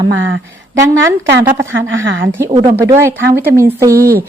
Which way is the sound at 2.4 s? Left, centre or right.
Centre.